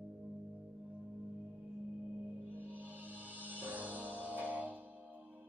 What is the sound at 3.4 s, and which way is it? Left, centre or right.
Music, right.